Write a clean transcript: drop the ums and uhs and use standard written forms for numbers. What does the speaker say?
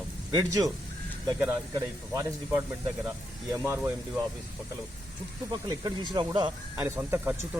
Bridge దగ్గర, ఇక్కడ forest department దగ్గర, ఈ MRO MDO office పక్కల చుట్టుపక్కల ఎక్కడ చూసినా కూడా ఆయన సొంత ఖర్చుతో.